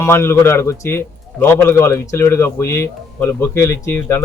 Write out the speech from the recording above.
సామాన్యులు కూడా అక్కడికి వచ్చి లోపలికి వాళ్ళు విచ్చలవిడిగా పోయి వాళ్ళు బొకేలు ఇచ్చి దండ.